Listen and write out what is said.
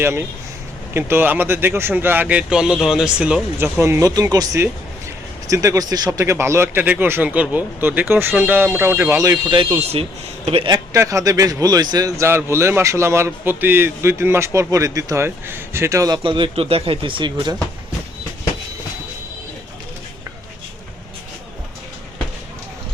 আমি। কিন্তু আমাদের ডেকোরেশনটা আগে একটু অন্য ধরনের ছিল। যখন নতুন করছি, চিন্তা করছি সব থেকে ভালো একটা ডেকোরেশন করব। তো ডেকোরেশনটা মোটামুটি ভালোই ফুটাই তুলছি। তবে একটা খাদে বেশ ভুল হয়েছে, যার ভুলের মাসুল আমার প্রতি 2-3 মাস পর পরই দিতে হয়। সেটা হলো আপনাদের একটু দেখাইতেছি ঘুরে।